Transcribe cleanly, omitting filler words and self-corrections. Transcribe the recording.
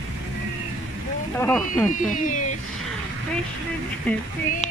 Oh. Fish. Fish.